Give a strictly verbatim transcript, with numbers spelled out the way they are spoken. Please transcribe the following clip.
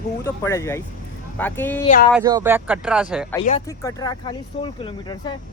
હોવું તો પડે જ ગાઈસ. બાકી આ જો ભાઈ, આ કટરા છે. અહીંયાથી કટરા ખાલી સોળ કિલોમીટર છે.